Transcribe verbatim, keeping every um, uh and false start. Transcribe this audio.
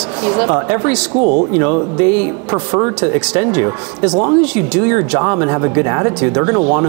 Uh, every school, you know, they prefer to extend you. As long as you do your job and have a good attitude, they're going to want to.